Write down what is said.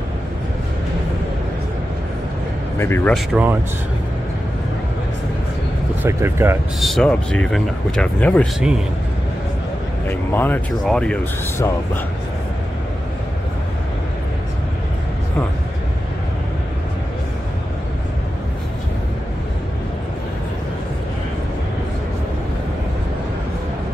Maybe restaurants. Looks like they've got subs even, which I've never seen. A Monitor Audio sub. Huh.